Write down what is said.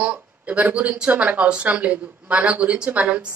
ఎవరి గురించో మనకు అవసరం లేదు, మన గురించి మనం.